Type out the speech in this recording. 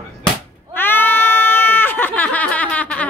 Ah!